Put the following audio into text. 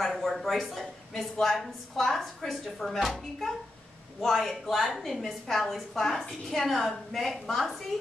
Award bracelet. Miss Gladden's class, Christopher Malpica. Wyatt Gladden in Miss Pally's class, Kenna Massey.